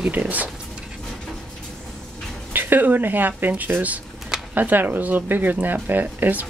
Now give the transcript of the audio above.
It is 2.5 inches. I thought it was a little bigger than that, but it's